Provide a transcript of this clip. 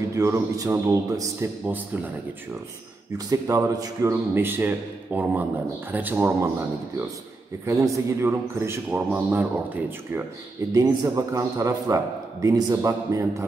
Gidiyorum, İç Anadolu'da step bozkırlara geçiyoruz. Yüksek dağlara çıkıyorum, meşe ormanlarına, karaçam ormanlarına gidiyoruz. Karadeniz'e geliyorum, karışık ormanlar ortaya çıkıyor. Denize bakan tarafla denize bakmayan taraf.